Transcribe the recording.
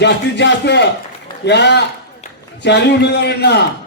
जास्तीत जास्त या चारही उमेदवारांना.